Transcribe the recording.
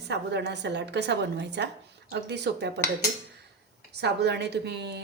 साबुदाणा salad कसा बनवायचा अगदी सोप्या पद्धतीत. साबुदाणे तुम्ही.